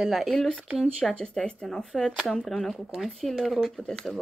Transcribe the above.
De la Illuskin și acesta este în ofertă împreună cu concealerul, puteți să vă